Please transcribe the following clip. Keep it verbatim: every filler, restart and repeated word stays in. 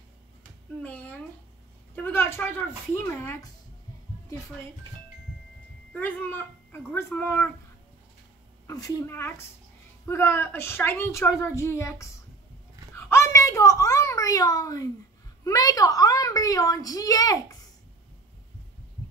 Man. Then we got Charizard V MAX. Different. Grizzmar, Grizzmar V MAX. We got a shiny Charizard G X. Omega Umbreon! Mega Umbreon G X!